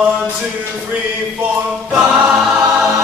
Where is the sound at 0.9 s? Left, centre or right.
Centre.